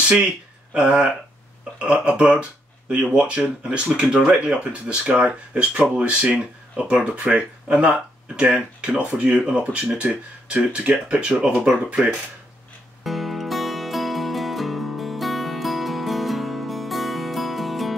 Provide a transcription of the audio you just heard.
See a bird that you're watching and it's looking directly up into the sky, it's probably seen a bird of prey, and that again can offer you an opportunity to get a picture of a bird of prey.